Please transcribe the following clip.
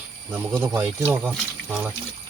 നമുക്കൊന്ന് ഫൈറ്റ് നോക്കാം നാളെ.